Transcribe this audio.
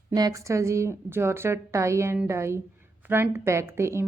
Next ہے جی georgette tie and dye, front back تے۔